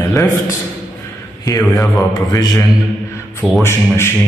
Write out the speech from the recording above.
Left. Here we have our provision for washing machine.